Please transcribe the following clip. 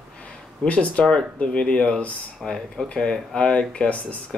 We should start the videos like, okay, I guess this is